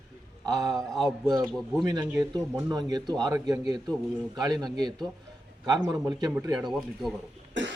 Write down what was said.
ಆ ಭೂಮಿನ ಹಂಗೆ ಇತ್ತು, ಮಣ್ಣು ಹಂಗೆ ಇತ್ತು, ಆರೋಗ್ಯ ಹಂಗೆ ಇತ್ತು, ಗಾಳಿನ ಹಂಗೆ ಇತ್ತು. ಕಾರ್ಮರ ಮಲ್ಕೊಂಬಿಟ್ರೆ 2 ಅವರ್ ನಿದ್ದೋಗೋರು.